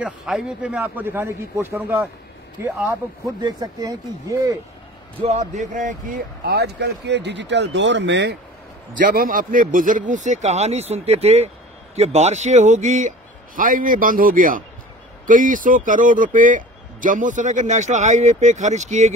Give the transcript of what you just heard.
Highway पे मैं आपको दिखाने की कोशिश करूंगा कि आप खुद देख सकते हैं कि ये जो आप देख रहे हैं कि आजकल के डिजिटल दौर में जब हम अपने बुजुर्गों से कहानी सुनते थे कि बारिशें होगी, हाईवे बंद हो गया, कई सौ करोड़ रुपए जम्मू श्रीनगर नेशनल हाईवे पे खर्च किए।